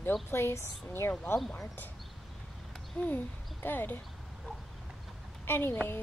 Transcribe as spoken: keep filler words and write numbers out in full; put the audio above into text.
No place near Walmart. Hmm, good. Anyways.